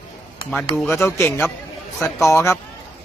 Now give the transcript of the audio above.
มาดูกับเจ้าเก่งครับ สกอร์ครับ